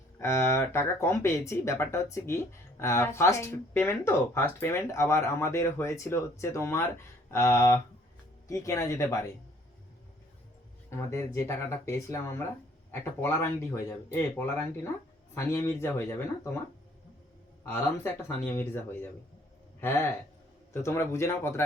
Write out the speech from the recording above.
টাকা কম পেয়েছি। ব্যাপারটা হচ্ছে কি, ফার্স্ট পেমেন্ট তো, ফার্স্ট পেমেন্ট আবার আমাদের হয়েছিল হচ্ছে তোমার কি কেনা যেতে পারে, আমাদের যে টাকাটা পেয়েছিলাম আমরা, একটা পলার আংটি হয়ে যাবে। পলার আংটি না, সানিয়া মির্জা হয়ে যাবে না তোমার, আরামসে একটা সানিয়া মির্জা হয়ে যাবে। হ্যাঁ, তো তোমরা বুঝে নাও কত।